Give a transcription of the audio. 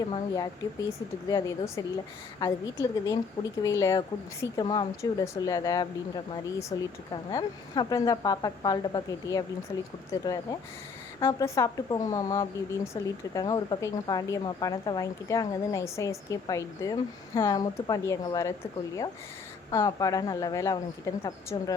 அம்மா யார்கிட்டயோ பேசிகிட்டு இருக்குது, அது ஏதோ சரியில்லை, அது வீட்டில் இருக்கிறதே எனக்கு பிடிக்கவே இல்லை, சீக்கிரமாக அமுச்சு விட சொல்லு அதை அப்படின்ற மாதிரி சொல்லிகிட்ருக்காங்க. அப்புறம் இந்த பாப்பாக்கு பால் டப்பா கேட்டியே அப்படின்னு சொல்லி கொடுத்துட்றாரு. அப்புறம் சாப்பிட்டு போங்க மாமா அப்படி இப்படின்னு சொல்லிட்டு இருக்காங்க. ஒரு பக்கம் எங்கள் பாண்டியம்மா பணத்தை வாங்கிக்கிட்டு அங்கேருந்து நைஸாக எஸ்கேப் ஆகிடுது. முத்துப்பாண்டி அங்கே வரத்துக்குள்ளேயும் அப்பாடா நல்ல வேலை அவனுக்கிட்டேருந்து தப்பிச்சோன்ற.